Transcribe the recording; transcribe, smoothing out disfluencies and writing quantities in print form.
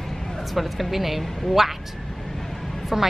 That's what it's gonna be named. What? For my